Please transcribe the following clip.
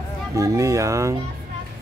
Ini yang.